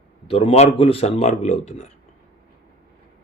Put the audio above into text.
దుర్మార్గులు సన్మార్గులు అవుతున్నారు.